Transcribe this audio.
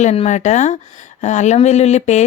అనమాట. అల్లం వెల్లుల్లి పేస్ట్.